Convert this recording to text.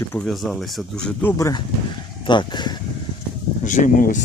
Пов'язалися дуже добре. Так, жимолость.